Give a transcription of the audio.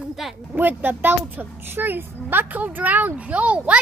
Then, with the belt of truth buckled round your waist.